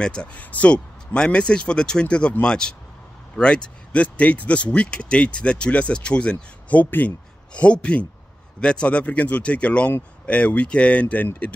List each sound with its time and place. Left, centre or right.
0.0 s speech: centre